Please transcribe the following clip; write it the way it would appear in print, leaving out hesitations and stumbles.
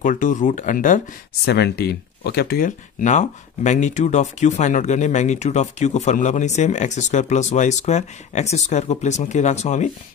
Equal to root under 17. Okay, up to here. Now magnitude of q find out गर्ने। Magnitude of q को formula पनि same, x square plus y square. X square को प्लेसमा के राख्छौँ हामी?